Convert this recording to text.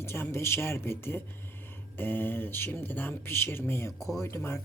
Ve şerbeti şimdiden pişirmeye koydum.